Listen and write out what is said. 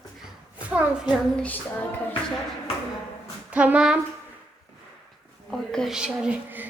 Falan filan işte arkadaşlar. Tamam. Arkadaşlar.